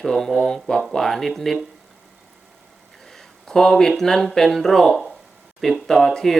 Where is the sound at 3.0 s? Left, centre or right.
Centre.